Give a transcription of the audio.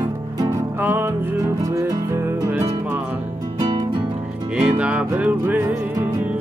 On Jupiter and Mars, in other ways.